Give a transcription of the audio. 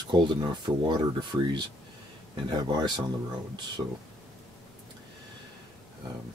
Cold enough for water to freeze and have ice on the roads. So.